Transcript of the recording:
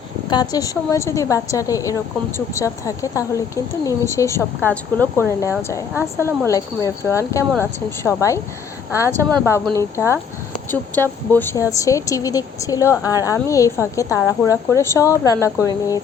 কাজের সময় যদি বাচ্চারা এরকম চুপচাপ থাকে তাহলে কিন্তু নিমিষেই সব কাজগুলো করে নেওয়া যায়। আসসালামু আলাইকুম এভরিওয়ান, কেমন আছেন সবাই? আজ আমার বাবুনিটা চুপচাপ বসে আছে, টিভি দেখছিল, আর আমি এই ফাঁকে তাড়াহুড়া করে সব রান্না করে নিয়েছি।